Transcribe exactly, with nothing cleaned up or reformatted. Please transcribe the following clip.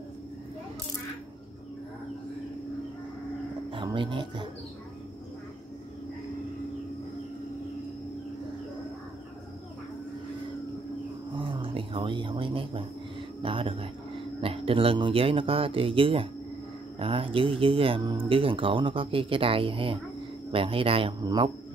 Không lấy nét rồi. Điện thoại không lấy nét bạn. Đó được rồi. Nè, trên lưng con dế nó có dưới nè. Đó, dưới dưới dưới cần cổ nó có cái cái đai hay bạn thấy đai không? Mình móc.